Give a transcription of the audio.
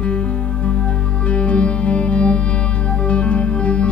(no speech)